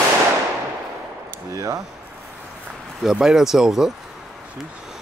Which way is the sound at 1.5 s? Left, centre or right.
Right.